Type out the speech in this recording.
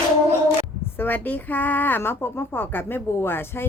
สวัสดีค่ะ มาพบมาพ้อกับแม่บัวใช่